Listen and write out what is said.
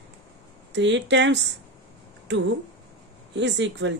3 times 2 is equal.